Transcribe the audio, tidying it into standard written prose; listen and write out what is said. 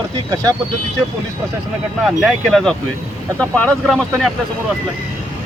कशा पद्धतीचे पोलीस प्रशासनाकडनं अन्याय केला जातोय याचा पाढाच ग्रामस्थांनी आपल्यासमोर वाचलाय.